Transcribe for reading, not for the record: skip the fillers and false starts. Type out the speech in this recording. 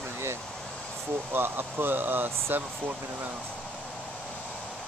Yeah. I put 7 4-minute rounds.